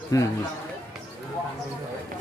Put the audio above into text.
হুম হুম।